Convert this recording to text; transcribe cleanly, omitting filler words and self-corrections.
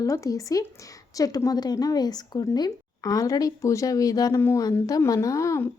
తీసి చెట్టు మొదటైనా వేసుకోండి. ఆల్రెడీ పూజా విధానము అంతా మన.